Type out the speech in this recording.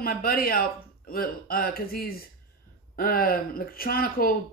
My buddy out because he's electronical.